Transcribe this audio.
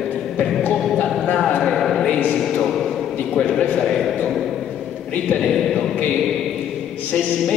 Per condannare l'esito di quel referendum, ritenendo che se si